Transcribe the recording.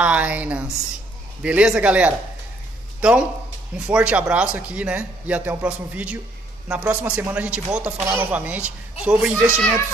Binance. Beleza, galera? Então, um forte abraço aqui, né? E até o próximo vídeo. Na próxima semana a gente volta a falar novamente sobre investimentos.